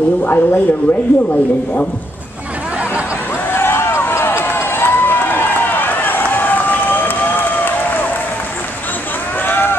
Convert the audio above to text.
You, I later regulated them.